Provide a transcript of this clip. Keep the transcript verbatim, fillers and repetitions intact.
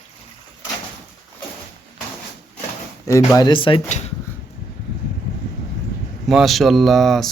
এই বাইরের সাইড মাশাআল্লাহ।